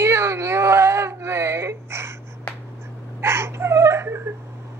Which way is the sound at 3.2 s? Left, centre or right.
Right.